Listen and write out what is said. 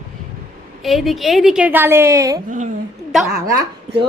এই দিকের গালে। বাবা।